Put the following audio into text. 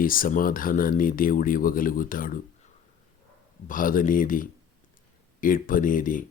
సమాధానాన్ని దేవుడు ఇవ్వగలుగుతాడు. బాధనేది, ఏడ్పనేది.